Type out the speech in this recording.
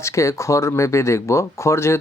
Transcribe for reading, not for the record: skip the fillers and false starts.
আজকে খড় মেপে দেখব। খড় যেহেতু